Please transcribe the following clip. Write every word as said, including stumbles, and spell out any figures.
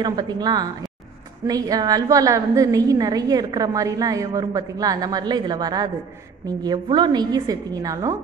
பார்த்தீங்களா, நெய் அல்வாவில் வந்து நெய் நிறைய இருக்கிற மாதிரிலாம் வரும் பார்த்தீங்களா, அந்த மாதிரிலாம் இதில் வராது. நீங்கள் எவ்வளோ நெய் சேர்த்திங்கனாலும்.